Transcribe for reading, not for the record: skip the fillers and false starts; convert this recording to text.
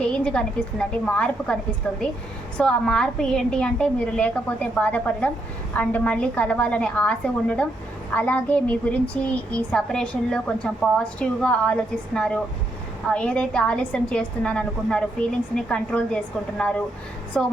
Change కనిపిస్తుందండి, మార్పు కనిపిస్తుంది. సో ఆ మార్పు ఏంటి అంటే మీరు లేకపోతే బాధపడడం అండ్ మళ్ళీ కలవాలనే ఆశ ఉండడం. అలాగే మీ గురించి ఈ సపరేషన్లో కొంచెం పాజిటివ్గా ఆలోచిస్తున్నారు. ఏదైతే ఆలస్యం చేస్తున్నాను అనుకుంటున్నారు, ఫీలింగ్స్ని కంట్రోల్ చేసుకుంటున్నారు. సో.